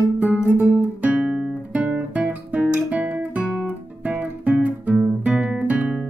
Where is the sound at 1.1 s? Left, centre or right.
Centre.